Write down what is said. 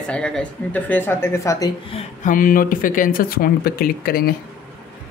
आएगा guys. Interface आते के साथ ही हम नोटिफिकेशन ऑन पे क्लिक करेंगे।